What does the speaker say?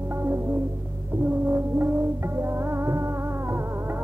चुभी चुभी।